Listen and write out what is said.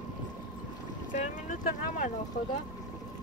10 Minuten haben wir noch, oder?